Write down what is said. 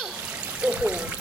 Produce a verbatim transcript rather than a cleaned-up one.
โอ้โห